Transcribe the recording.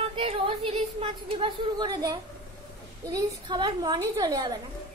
আমাকে রোজ ইলিশ মাছ দিবা শুরু করে দেয়, ইলিশ খাবার মনই চলে যাবে না।